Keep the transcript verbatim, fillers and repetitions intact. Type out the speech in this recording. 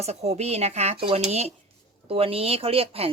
สโคบี้นะคะ ตัวนี้ ตัวนี้เขาเรียกแผ่น